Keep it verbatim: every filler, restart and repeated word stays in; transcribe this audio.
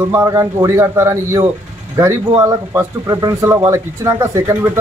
దుర్మార్గానికి ఒడిగడతారని ఈ గరీబ్ వాళ్ళకు ఫస్ట్ ప్రిఫరెన్స్లో వాళ్ళకి ఇచ్చినాక సెకండ్ విడత.